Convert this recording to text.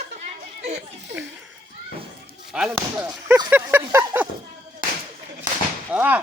હાલ. હા.